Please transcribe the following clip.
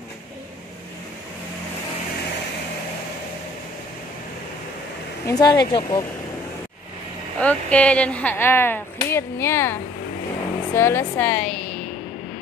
Insya Allah cukup. Oke, dan akhirnya selesai.